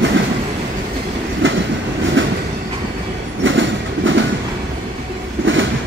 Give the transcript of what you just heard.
(no speech)